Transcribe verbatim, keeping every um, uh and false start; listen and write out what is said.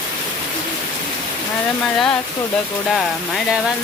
മഴ മഴ കുട കുട മഴ.